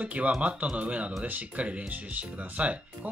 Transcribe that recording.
時はマットの上などでしっかり練習してください。今